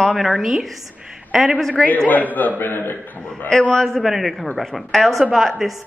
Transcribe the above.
Mom and our niece, and it was a great day. It was the Benedict Cumberbatch. It was the Benedict Cumberbatch one. I also bought this